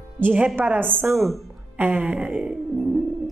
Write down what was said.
De reparação.